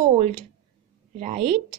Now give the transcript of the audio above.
Cold, right?